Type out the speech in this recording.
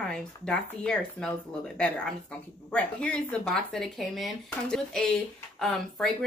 Dossier smells a little bit better. I'm just gonna keep it real. Here is the box that it came in. It comes with a